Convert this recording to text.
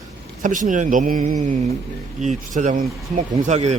30년 넘은 이 주차장은 한번 공사하게.